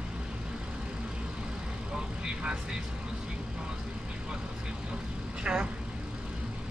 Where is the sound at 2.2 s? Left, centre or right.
Right.